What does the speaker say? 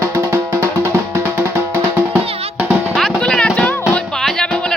হাত তুলে নাচো, ওই বাজাবে বলে।